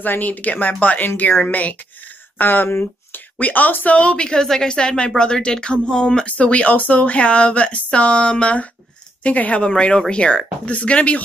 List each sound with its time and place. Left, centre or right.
0.0 s speech: left